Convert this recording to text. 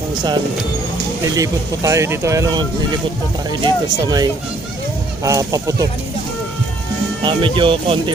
Kung saan lilibot po tayo dito. Alam mo, lilibot po tayo dito sa may paputok. Medyo konti.